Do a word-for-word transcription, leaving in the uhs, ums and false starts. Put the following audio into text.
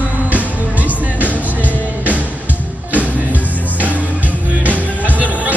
놀릴 새 없이 내 세상은 반대로.